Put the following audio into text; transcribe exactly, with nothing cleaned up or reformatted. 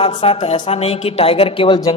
साथ साथ ऐसा नहीं कि टाइगर केवल जंगल।